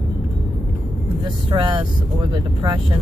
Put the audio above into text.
The stress or the depression.